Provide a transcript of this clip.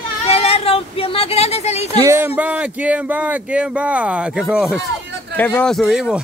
Se le rompió más grande, se le hizo. ¿Quién va? ¿Quién va? ¿Quién va? Qué feo, qué feo subimos.